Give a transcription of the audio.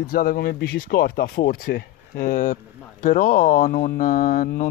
Utilizzata come bici scorta, forse, però non